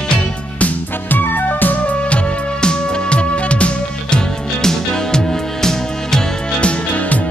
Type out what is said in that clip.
(no speech)